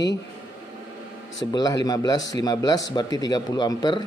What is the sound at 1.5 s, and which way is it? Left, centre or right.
Speech, centre.